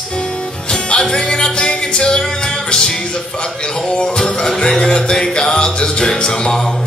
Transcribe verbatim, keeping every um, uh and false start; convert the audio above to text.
I drink and I think until I remember she's a fucking whore. I drink and I think I'll just drink some more.